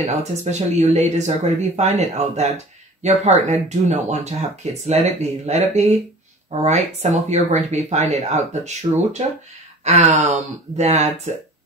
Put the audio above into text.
Out, especially you ladies are going to be finding out that your partner do not want to have kids. Let it be. Let it be. All right. Some of you are going to be finding out the truth, that